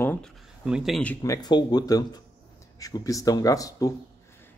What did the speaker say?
Não entendi como é que folgou tanto. Acho que o pistão gastou.